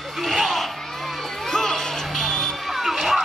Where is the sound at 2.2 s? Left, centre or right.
Centre.